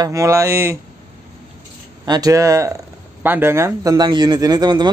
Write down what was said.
Mulai ada pandangan tentang unit ini teman-teman.